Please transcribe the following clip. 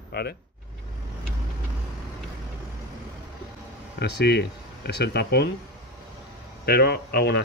¿Vale? Así es el tapón, pero aún